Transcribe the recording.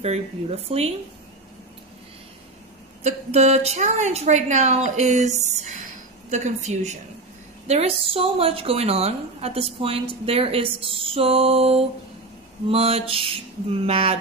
Very beautifully. The challenge right now is the confusion. There is so much going on at this point. There is so much madness.